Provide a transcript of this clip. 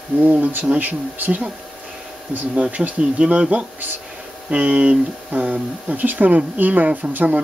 Wall insulation setup. This is my trusty Demobox, and I've just got an email from someone